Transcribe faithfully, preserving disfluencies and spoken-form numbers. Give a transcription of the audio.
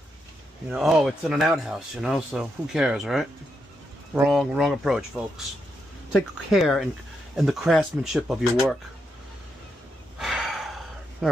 You know, oh, it's in an outhouse, you know, so who cares, right? Wrong, wrong approach, folks. Take care in, in the craftsmanship of your work.